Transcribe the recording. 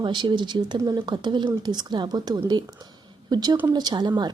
వీరి జీవితంలోని కొత్త వెలుగును తీసుకురాబోతూ ఉంది. ఉద్యోగంలో చాలా మార్పు.